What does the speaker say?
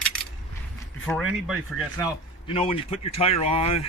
Before anybody forgets, now, you know, when you put your tire on,